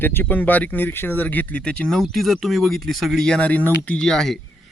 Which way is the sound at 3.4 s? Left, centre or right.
Left.